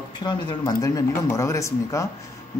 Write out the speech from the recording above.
피라미드를 만들면 이건 뭐라 그랬습니까?